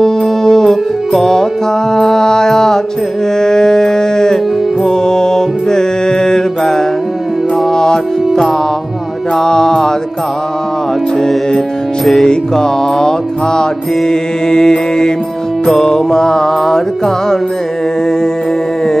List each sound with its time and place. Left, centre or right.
0.0 s music: centre
3.3 s a sound: centre
4.8 s music: left
9.4 s mantra: centre
12.0 s music: centre
12.3 s mantra: left
15.6 s music: centre